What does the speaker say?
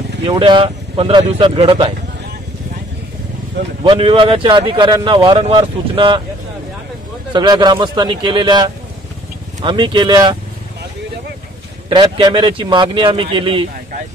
एवढ्या 15 दिवसात घडत आहे. वन विभागाच्या अधिकाऱ्यांना वारंवार सूचना सगळ्या ग्रामस्थांनी केलेल्या, आम्ही केल्या, ट्रॅप कॅमेऱ्याची मागणी आम्ही केली.